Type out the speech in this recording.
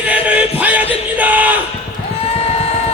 미래를 봐야 됩니다.